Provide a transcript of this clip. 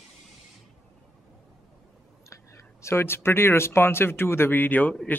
So it's pretty responsive to the video.